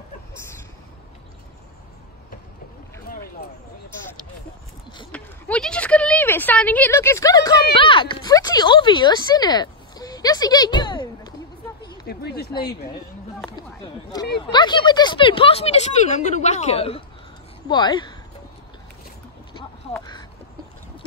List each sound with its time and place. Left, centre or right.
5.1 s a sound: centre
12.1 s speech: left
14.1 s speech: centre